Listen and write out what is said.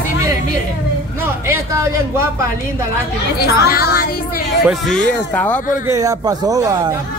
Sí, mire, mire. No, ella estaba bien guapa, linda, lástima. Estaba, dice. Pues sí, estaba porque ya pasó, va.